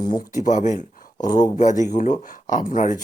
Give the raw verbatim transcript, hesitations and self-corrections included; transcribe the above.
মুক্তি পাবেন। রোগ ব্যাধিগুলো আপনার।